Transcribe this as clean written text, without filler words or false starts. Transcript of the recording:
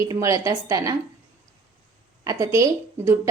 पीठ मळत असताना आता ते दूध.